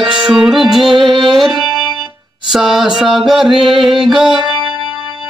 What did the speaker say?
সুর জের, সা সা গা রে গা।